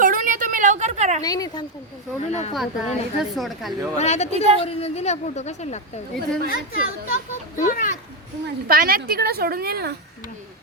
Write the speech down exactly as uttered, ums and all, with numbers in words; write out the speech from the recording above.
सोडून येतो मी, लवकर करा. नाही नाही, थांब थांब थांब. सोडू नको आता, इथंच सोड खाली. पण आता तिथे ओरिजिनल दिला फोटो कशाला लागतोय? पाण्यात तिकडे सोडून येईल ना.